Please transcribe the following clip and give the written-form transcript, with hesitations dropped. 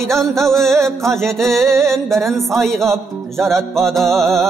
Тәуіп қажетін бірін сайғып жаратпады.